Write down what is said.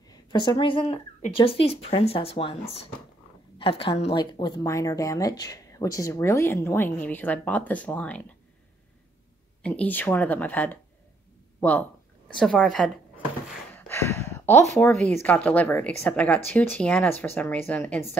For some reason, just these princess ones have come like with minor damage, which is really annoying me because I bought this line. And each one of them I've had, well, so far I've had all four of these got delivered, except I got two Tianas for some reason instead.